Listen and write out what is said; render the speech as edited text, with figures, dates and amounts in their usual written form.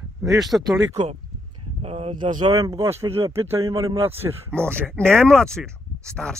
Ništa toliko. Da zovem gospođu da pitam ima li mlad sir. Može. Ne mlad sir, star.